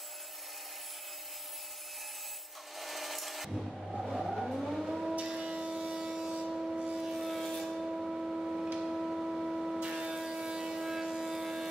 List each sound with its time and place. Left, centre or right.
2.8 s vehicle: centre
5.1 s vehicle: right
6.3 s train: right
7.1 s vehicle: centre
7.8 s vehicle: centre
8.7 s printer: centre
9.8 s vehicle: right; by 11.6 s centre